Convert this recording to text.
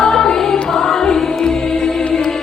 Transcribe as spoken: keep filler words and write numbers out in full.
People.